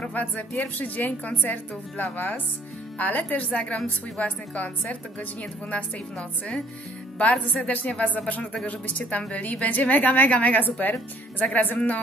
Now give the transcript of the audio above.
Prowadzę pierwszy dzień koncertów dla Was, ale też zagram swój własny koncert o godzinie 12 w nocy. Bardzo serdecznie Was zapraszam do tego, żebyście tam byli. Będzie mega, mega, mega super. Zagra ze mną